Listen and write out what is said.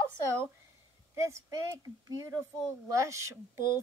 Also, this big, beautiful, lush bull.